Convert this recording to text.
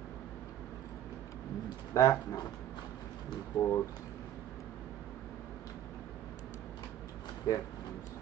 That, no. Equals. Yeah.